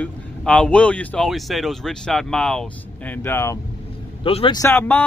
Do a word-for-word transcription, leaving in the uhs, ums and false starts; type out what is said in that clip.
Uh, Will used to always say those Ridgeside miles, and um, those Ridgeside miles.